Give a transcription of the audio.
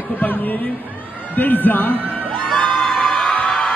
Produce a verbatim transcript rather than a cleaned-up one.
Panieri, Derzà.